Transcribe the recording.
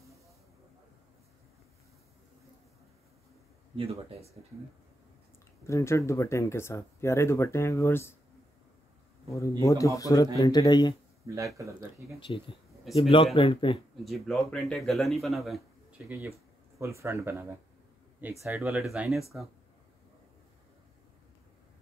ये दुपट्टा है इसका, ठीक है। प्रिंटेड दुपट्टे इनके साथ, प्यारे दुपट्टे हैं व्यूअर्स, और बहुत ही खूबसूरत प्रिंटेड है ये, ब्लैक कलर का, ठीक है। ठीक है, ये ब्लॉक प्रिंट पे जी, ब्लॉक प्रिंट है, गला नहीं बना हुआ है, ठीक है। ये फुल फ्रंट बना हुआ है, एक साइड वाला डिज़ाइन है इसका।